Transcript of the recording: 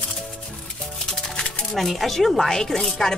As many as you like. Then you've got to